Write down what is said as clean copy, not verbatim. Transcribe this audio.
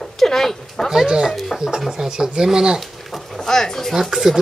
じゃない。はい、じゃあ1、2、3、4全マナ。はい。マックス。